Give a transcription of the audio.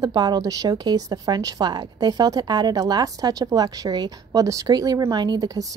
The bottle to showcase the French flag. They felt it added a last touch of luxury while discreetly reminding the consumer.